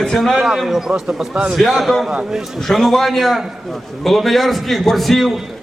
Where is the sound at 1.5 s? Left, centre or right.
Centre.